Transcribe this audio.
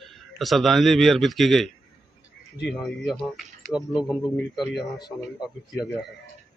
श्रद्धांजलि भी अर्पित की गई। जी हाँ, यहाँ सब लोग हम लोग मिलकर यहाँ श्रद्धांजलि अर्पित किया गया है।